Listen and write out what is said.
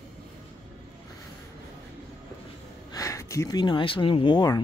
Keeping Iceland warm.